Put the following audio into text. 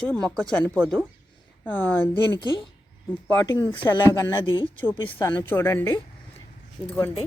మొక్క చనిపోదు. దీనికి potting mix ఎలాగన్నది చూపిస్తాను చూడండి. ఇదిగోండి.